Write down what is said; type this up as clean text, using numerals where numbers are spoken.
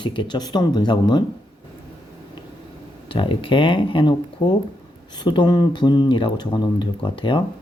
수 있겠죠? 수동분사구문. 자, 이렇게 해놓고 수동분이라고 적어 놓으면 될 것 같아요.